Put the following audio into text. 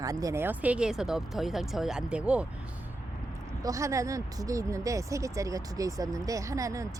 안 되네요. 3개에서 더 이상 안 되고, 또 하나는 2개 있는데 3개짜리가 2개 있었는데 하나는.